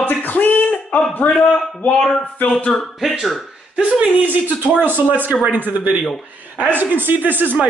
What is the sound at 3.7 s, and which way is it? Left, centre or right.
Speech, right.